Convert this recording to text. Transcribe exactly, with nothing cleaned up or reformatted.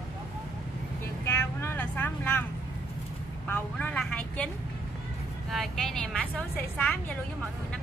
Chiều cao của nó là sáu mươi lăm, bầu của nó là hai mươi chín. Rồi cây này mã số C sáu giao lưu với mọi người năm.